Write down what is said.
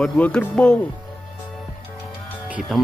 Dua gerbong. Kita.